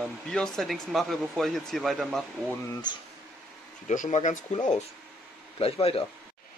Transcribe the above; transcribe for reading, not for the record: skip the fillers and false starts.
BIOS-Settings mache, bevor ich jetzt hier weitermache, und sieht ja schon mal ganz cool aus. Gleich weiter.